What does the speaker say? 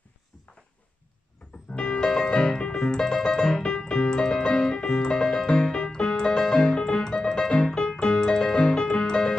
(no speech)